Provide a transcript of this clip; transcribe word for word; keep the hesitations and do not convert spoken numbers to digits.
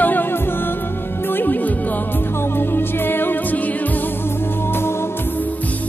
Sông Hương, núi mưa còn thông reo chiều.